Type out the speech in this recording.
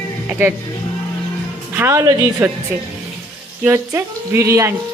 একটা ভালো জিনিস হচ্ছে, কি হচ্ছে? বিরিয়ানি।